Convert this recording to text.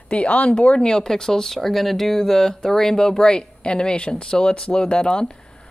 The onboard NeoPixels are going to do the rainbow bright animation. So let's load that on.